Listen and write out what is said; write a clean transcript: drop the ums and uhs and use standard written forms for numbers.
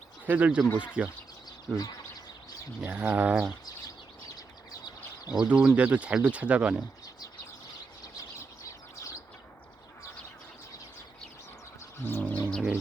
새들 좀 보십시오. 야, 어두운데도 잘도 찾아가네. 예.